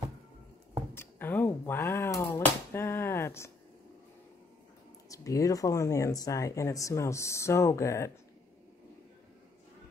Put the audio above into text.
Oh, wow, look at that. It's beautiful on the inside and it smells so good.